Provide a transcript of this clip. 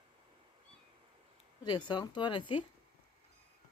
เรียกสองตัวหน่อยสิ